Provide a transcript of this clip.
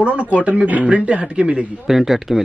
बोला ना, कॉटन में भी प्रिंट हटके मिलेगी। प्रिंट हटके।